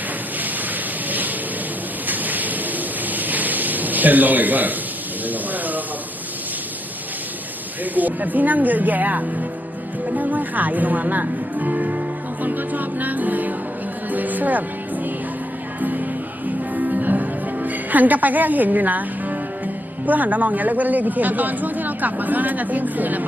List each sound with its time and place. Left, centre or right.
2.0 s rain: right
3.1 s a sound: right
7.9 s a woman's voice: right
12.4 s music: right
15.8 s music: right